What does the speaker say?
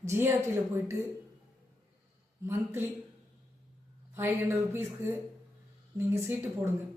ஜிஆர்டியில் போயிட்டு மந்த்லி 500 ருபீஸ்க்கு நீங்கள் சீட்டு போடுங்க.